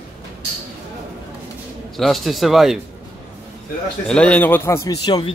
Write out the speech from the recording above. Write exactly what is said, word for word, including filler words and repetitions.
C'est la H T C Vive. Et là, il y a une retransmission vidéo.